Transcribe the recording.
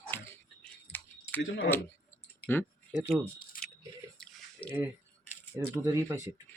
এই জন্য। হুম? এ তো দুধেরই পাইছি একটু।